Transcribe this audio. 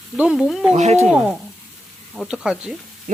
넌 못 먹어. 핥은 거야. 어떡하지?